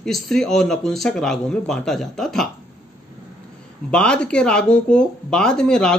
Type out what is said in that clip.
स्त्री और नपुंसक रागों में बांटा जाता था। बाद में रागों।